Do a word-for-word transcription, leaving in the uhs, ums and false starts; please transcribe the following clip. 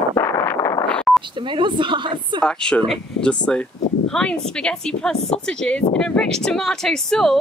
Tomato sauce. Action. Just say. Heinz spaghetti plus sausages in a rich tomato sauce.